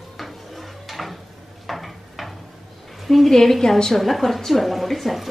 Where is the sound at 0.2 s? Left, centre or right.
Centre.